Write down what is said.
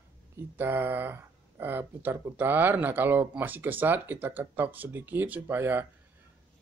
Kita putar-putar. Nah, kalau masih kesat kita ketok sedikit supaya